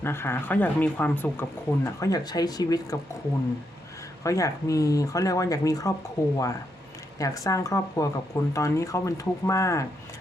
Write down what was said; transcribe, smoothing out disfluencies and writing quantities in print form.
นะคะเขาอยากมีความสุขกับคุณอ่ะเขาอยากใช้ชีวิตกับคุณ เขาอยากมีเขาเรียกว่าอยากมีครอบครัว อยากสร้างครอบครัวกับคุณตอนนี้เขาเป็นทุกข์มาก